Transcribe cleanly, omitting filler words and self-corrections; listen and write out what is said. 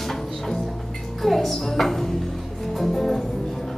Gracefully.